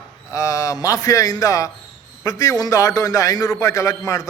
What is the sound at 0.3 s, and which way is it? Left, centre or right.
A man's voice, left.